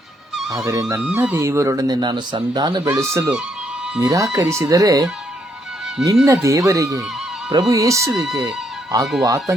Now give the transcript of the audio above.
ಆದರೆ ನನ್ನ ದೇವರೊಡನೆ ನಾನು ಸಂಧಾನ ಬೆಳೆಸಲು ನಿರಾಕರಿಸಿದರೆ ನಿನ್ನ ದೇವರಿಗೆ, ಪ್ರಭು ಯೇಸುವಿಗೆ ಆಗುವ ಆತಂಕ.